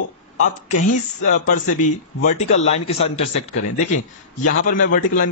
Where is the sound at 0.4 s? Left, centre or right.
Left.